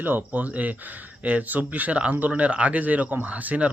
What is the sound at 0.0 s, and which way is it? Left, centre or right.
Speech, right.